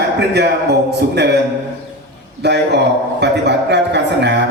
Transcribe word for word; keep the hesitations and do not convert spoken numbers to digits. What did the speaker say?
ปริญญาโมงสูงเนิน ได้ออกปฏิบัติราชการสนาม